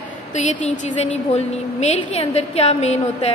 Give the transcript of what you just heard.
तो ये तीन चीज़ें नहीं भूलनी। मेल के अंदर क्या मेन होता है?